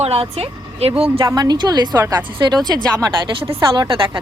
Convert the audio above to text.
করা আছে এবং জামার নিচেও লেস ওয়ার্ক আছে। সো এটা হচ্ছে জামাটা, এটার সাথে সালোয়ারটা দেখা।